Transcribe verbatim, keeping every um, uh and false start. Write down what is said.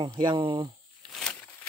Yang.